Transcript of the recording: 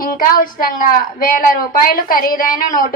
ఇంకా ఉచితంగా వేల రూపాయలు ఖరీదైన నోటు.